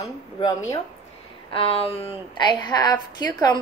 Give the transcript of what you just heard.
Romeo. I have cucumber.